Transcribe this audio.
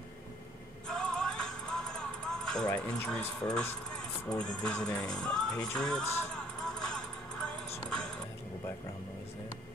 All right, injuries first for the visiting Patriots. Sorry about that, a little background noise there.